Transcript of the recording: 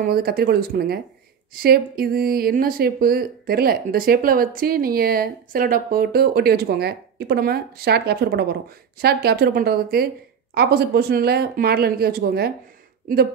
போது கத்திரிக்கோல் யூஸ் பண்ணுங்கள். ஷேப் இது என்ன ஷேப்பு தெரில, இந்த ஷேப்பில் வச்சு நீங்கள் செல்லோடேப் போட்டு ஒட்டி வச்சுக்கோங்க. இப்போ நம்ம ஷார்ட் கேப்சர் பண்ண போகிறோம். ஷார்ட் கேப்சர் பண்ணுறதுக்கு ஆப்போசிட் பொசிஷனில் மாடலை நிற்க வச்சுக்கோங்க. இந்த